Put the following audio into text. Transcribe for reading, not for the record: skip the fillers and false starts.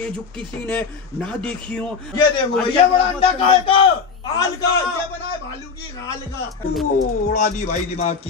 जो किसी ने ना देखी हो। ये देखो, ये बड़ा अंडा का है का आल का, ये बना है भालू की खाल का। उड़ा दी भाई दिमाग की।